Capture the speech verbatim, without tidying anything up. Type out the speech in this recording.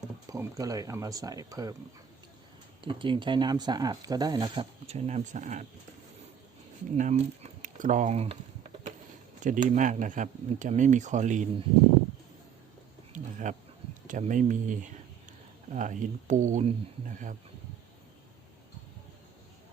ผมก็เลยเอามาใส่เพิ่ม จริงๆใช้น้ำสะอาดก็ได้นะครับ ใช้น้ำสะอาด น้ำกรอง จะดีมากนะครับ มันจะไม่มีคลอรีน นะครับ จะไม่มี หินปูนนะครับ